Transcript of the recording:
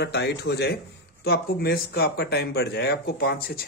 Tight हो जाए तो आपको मेस का आपका टाइम बढ़ जाएगा, आपको 5 से 6।